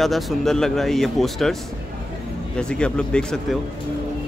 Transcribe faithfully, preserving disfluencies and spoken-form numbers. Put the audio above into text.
ज़्यादा सुंदर लग रहा है ये पोस्टर्स, जैसे कि आप लोग देख सकते हो।